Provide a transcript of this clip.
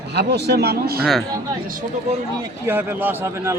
ভাবছে মানুষ যে ছোট গরু নিয়ে কি হবে, লস হবে না।